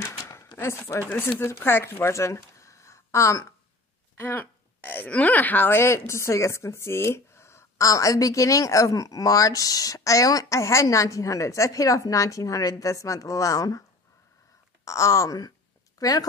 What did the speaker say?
This is the correct version. I'm gonna highlight it just so you guys can see. At the beginning of March, I had 1,900, so I paid off 1,900 this month alone. Granted,